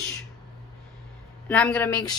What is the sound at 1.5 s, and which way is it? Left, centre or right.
Speech, centre.